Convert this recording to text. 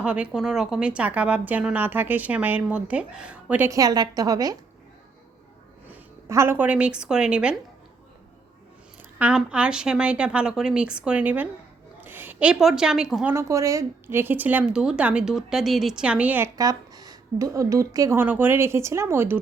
হবে, কোনো রকমের চাকাভাব যেন না থাকে সেমাইয়ের মধ্যে, ওইটা খেয়াল রাখতে হবে। ভালো করে মিক্স করে নেবেন। আম আর সেমাইটা ভালো করে মিক্স করে নেবেন। এই পর্যায়ে আমি ঘন করে রেখেছিলাম দুধ, আমি দুধটা দিয়ে দিচ্ছি। আমি 1 কাপ দুধকে ঘন করে রেখেছিলাম, ওই দুধ।